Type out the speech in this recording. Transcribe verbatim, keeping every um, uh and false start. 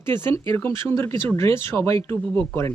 দেখতেছেন এরকম সুন্দর কিছু ড্রেস সবাই একটু উপভোগ করেন।